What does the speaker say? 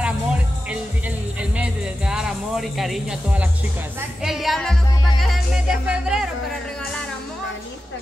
Amor, el mes de dar amor y cariño a todas las chicas. El diablo no ocupa que es el mes de febrero para regalar amor.